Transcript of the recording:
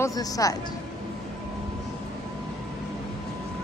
This side.